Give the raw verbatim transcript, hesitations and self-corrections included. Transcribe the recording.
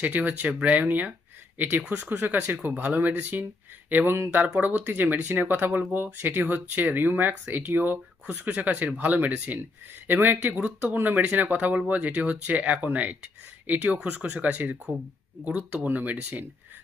সেটি হচ্ছে ব্রায়োনিয়া। এটি খুসখুসে কাশির খুব ভালো মেডিসিন। এবং তার পরবর্তী যে মেডিসিনের কথা বলবো সেটি হচ্ছে রিউম্যাক্স, এটিও খুসখুসে কাশির ভালো মেডিসিন। এবং একটি গুরুত্বপূর্ণ মেডিসিনের কথা বলবো যেটি হচ্ছে অ্যাকোনাইট, এটিও খুসখুসে কাশির খুব গুরুত্বপূর্ণ মেডিসিন।